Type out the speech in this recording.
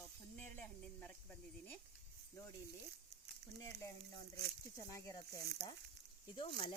ಪುನ್ನೇರಳೆ ಹಣ್ಣಿನ ಮರಕ್ಕೆ ಬಂದಿದ್ದೀನಿ. ನೋಡಿ ಇಲ್ಲಿ ಪುನ್ನೇರಳೆ ಹಣ್ಣು ಅಂದರೆ ಎಷ್ಟು ಚೆನ್ನಾಗಿರತ್ತೆ ಅಂತ. ಇದು ಮಲೆ.